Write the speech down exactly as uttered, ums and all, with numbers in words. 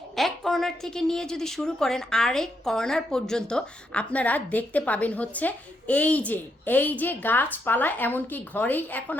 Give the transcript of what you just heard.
এক কর্নার থেকে নিয়ে যদি শুরু করেন আরেক কর্নার পর্যন্ত আপনারা দেখতে পাবেন হচ্ছে এই যে এই যে গাছপালা, এমনকি ঘরেই এখন।